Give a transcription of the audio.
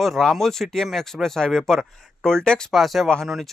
Ramol CTM express highway પર toll tax પાસે વાહનોની.